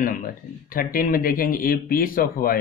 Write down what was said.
Number 13 में देखेंगे, a piece of wire.